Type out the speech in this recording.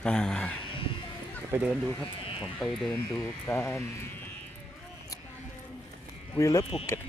ไปเดินดูครับ ผมไปเดินดูกัน We Love ภูเก็ต.